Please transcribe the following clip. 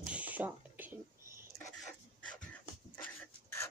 Shopkins.